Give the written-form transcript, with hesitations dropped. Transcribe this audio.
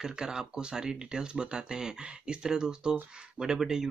कर कर आपको सारी डिटेल्स बताते हैं। इस तरह दोस्तों बड़े बड़े।